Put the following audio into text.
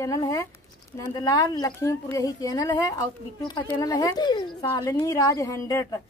Channel है नंदलाल लखीमपुर, यही channel है। और बिट्टू का चैनल है शालिनी राज 100।